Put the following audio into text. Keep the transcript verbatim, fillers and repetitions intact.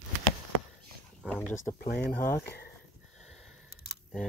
On just a plain hook.